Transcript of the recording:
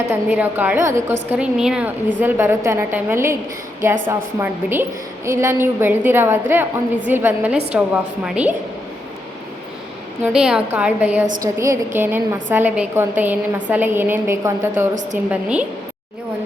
ತಂದಿರೋ ಕಾಳು, ಅದಕ್ಕೋಸ್ಕರ ಇನ್ನೇನು ವಿಸಲ್ ಬರುತ್ತೆ ಅನ್ನೋ ಟೈಮಲ್ಲಿ ಗ್ಯಾಸ್ ಆಫ್ ಮಾಡಿಬಿಡಿ. ಇಲ್ಲ ನೀವು ಬೆಳೆದಿರೋವಾದರೆ ಒಂದು ವಿಸಿಲ್ ಬಂದಮೇಲೆ ಸ್ಟವ್ ಆಫ್ ಮಾಡಿ. ನೋಡಿ, ಆ ಕಾಳು ಬೇಯೋ ಅಷ್ಟೊತ್ತಿಗೆ ಇದಕ್ಕೆ ಏನೇನು ಮಸಾಲೆ ಬೇಕು ಅಂತ, ಏನೇನು ಮಸಾಲೆ ಏನೇನು ಬೇಕು ಅಂತ ತೋರಿಸ್ತೀನಿ ಬನ್ನಿ. ಒಂದು.